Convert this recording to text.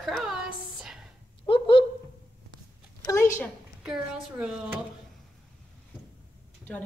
Cross. Whoop whoop. Felicia. Girls rule. Do I